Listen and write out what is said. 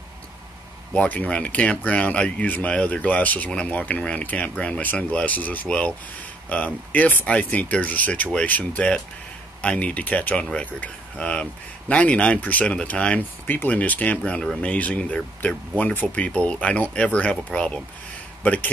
Walking around the campground, I use my other glasses when I'm walking around the campground, my sunglasses as well. If I think there's a situation that I need to catch on record. 99% of the time, people in this campground are amazing. They're wonderful people. I don't ever have a problem. But